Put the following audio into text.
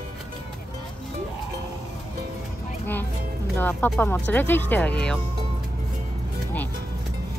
ね、今度はパパも連れてきてあげよう。ね。